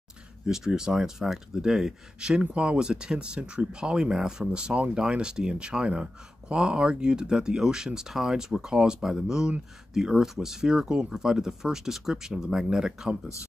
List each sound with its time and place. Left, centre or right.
0.5 s speech: centre